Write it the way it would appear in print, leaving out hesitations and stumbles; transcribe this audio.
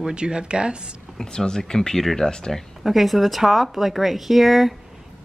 Would you have guessed? It smells like computer duster. Okay, so the top, like right here,